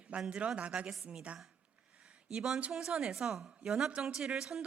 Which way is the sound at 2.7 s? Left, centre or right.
Centre.